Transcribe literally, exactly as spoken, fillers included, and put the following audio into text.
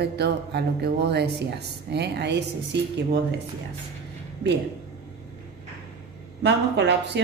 A lo que vos decías, ¿eh? A ese sí que vos decías. Bien, vamos con la opción.